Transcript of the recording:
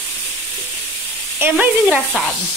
É mais engraçado.